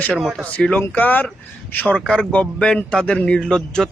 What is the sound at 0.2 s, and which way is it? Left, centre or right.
Speech, centre.